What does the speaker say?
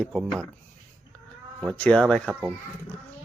ที่ผมหมัก หัวเชื้อไว้ครับผม